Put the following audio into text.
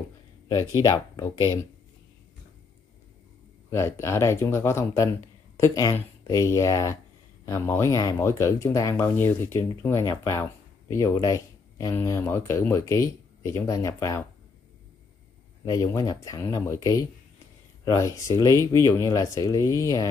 Rồi khí độc, độ kiềm. Rồi ở đây chúng ta có thông tin thức ăn thì mỗi ngày mỗi cử chúng ta ăn bao nhiêu thì chúng ta nhập vào. Ví dụ đây ăn mỗi cử 10 kg thì chúng ta nhập vào. Đây Dũng có nhập sẵn là 10 kg. Rồi xử lý, ví dụ như là xử lý.